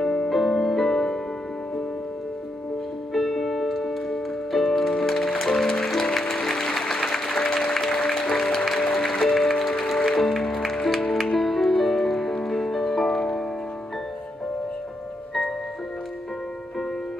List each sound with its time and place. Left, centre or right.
0.0 s music: centre
3.1 s music: centre